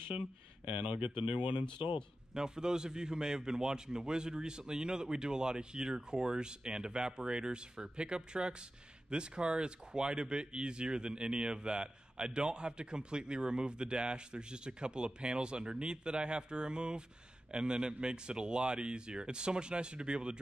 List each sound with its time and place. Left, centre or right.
0.7 s speech: right
2.3 s speech: centre